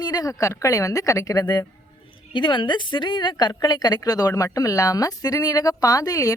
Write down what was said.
சிறுநீரக கற்களை வந்து கரைக்கிறது. இது வந்து சிறுநீரக கற்களை கரைக்கிறதோடு மட்டும் இல்லாமல் சிறுநீரக பாதையில்.